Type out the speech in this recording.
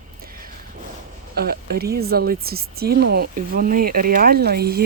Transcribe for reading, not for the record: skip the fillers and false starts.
Різали цю стіну, і вони реально її.